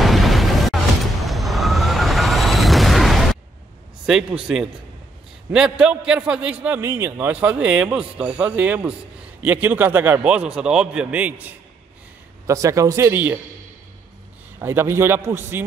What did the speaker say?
100%. Netão, quero fazer isso na minha. Nós fazemos, nós fazemos. E aqui no caso da Garbosa, moçada, obviamente, tá sem a carroceria. Aí dá pra gente olhar por cima.